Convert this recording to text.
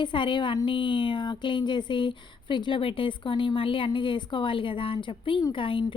సరే అన్నీ క్లీన్ చేసి ఫ్రిడ్జ్లో పెట్టేసుకొని మళ్ళీ అన్నీ చేసుకోవాలి కదా అని చెప్పి ఇంకా ఇంట్లో.